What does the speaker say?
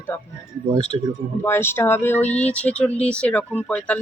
আপনার। বয়সটা কিরকম হবে? বয়সটা হবে ওই 46 এরকম, 45।